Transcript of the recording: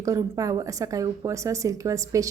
करून पाहावं. असा काही उपवास असेल किंवा स्पेशल.